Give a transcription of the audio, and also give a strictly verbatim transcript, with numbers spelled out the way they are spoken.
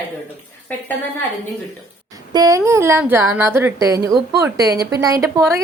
കിട്ടും, പെട്ടെന്ന് തന്നെ അരിഞ്ഞും കിട്ടും. തേങ്ങയെല്ലാം ജാറിനകത്തോട്ട് ഇട്ട് കഴിഞ്ഞ് ഉപ്പ് ഇട്ട് കഴിഞ്ഞ് പിന്നെ അതിന്റെ പുറകെ.